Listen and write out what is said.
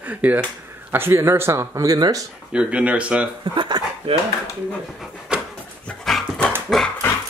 Yeah. I should be a nurse, huh? I'm a good nurse? You're a good nurse, huh? Yeah? Good nurse.